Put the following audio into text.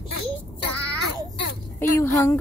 Are you hungry?